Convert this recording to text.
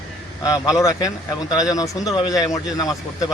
ভালো রাখেন এবং তারা যেন সুন্দরভাবে যায় মসজিদে নামাজ পড়তে পারে।